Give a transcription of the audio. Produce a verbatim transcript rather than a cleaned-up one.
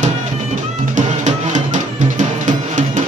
(no speech)